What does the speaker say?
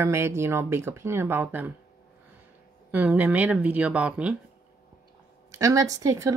Made, you know, big opinion about them. They made a video about me. And let's take a